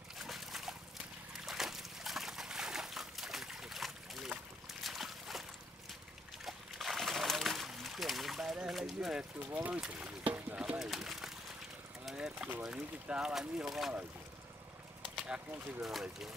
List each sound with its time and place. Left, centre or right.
0.2 s dog: centre
1.3 s trickle: centre
4.8 s a sound: centre
6.4 s a sound: centre
9.4 s speech: right
9.8 s speech: centre
10.8 s speech: centre
12.1 s a sound: centre
12.6 s speech: centre
15.2 s speech: centre